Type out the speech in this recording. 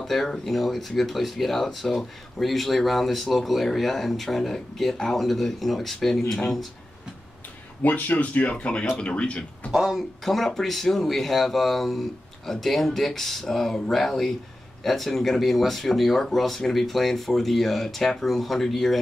There, you know, it's a good place to get out. So we're usually around this local area and trying to get out into the, you know, expanding towns. What shows do you have coming up in the region? Coming up pretty soon, we have a Dan Dix rally. That's going to be in Westfield, New York. We're also going to be playing for the Tap Room 100-year